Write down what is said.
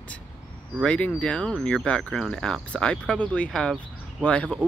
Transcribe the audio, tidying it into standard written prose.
Writing down your background apps. I probably have, well, I have